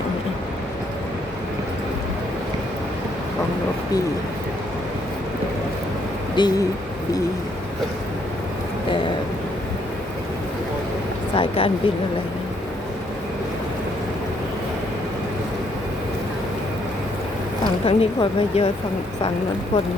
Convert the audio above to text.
ของโนปี DB แต่ สายการบินอะไรนะ ฝั่งทางนี้คนไม่เยอะฝั่งนั้นคน